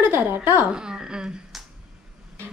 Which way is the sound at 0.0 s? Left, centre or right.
Right.